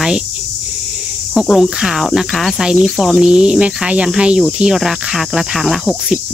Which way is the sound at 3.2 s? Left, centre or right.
Right.